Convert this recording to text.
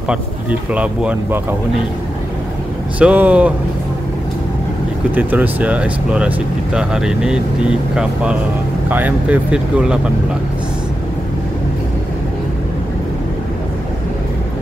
Di Pelabuhan Bakauheni. So, ikuti terus ya eksplorasi kita hari ini di kapal KMP Virgo 18.